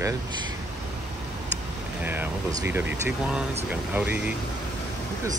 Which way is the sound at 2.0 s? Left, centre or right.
Centre.